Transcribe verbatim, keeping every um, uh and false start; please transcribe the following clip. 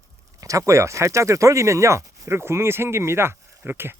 잡고요. 살짝 돌리면요, 이렇게 구멍이 생깁니다. 이렇게.